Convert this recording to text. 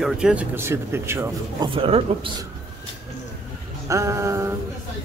Here it is, you can see the picture of her. Oops. And